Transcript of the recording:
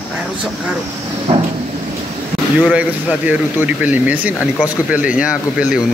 गाह्रो छ गाह्रो। यो रहेको छ साथीहरू तोरी पेल्ने मेसिन। अनि कसको पेल्दै, यहाँको पेल्दै हुनु।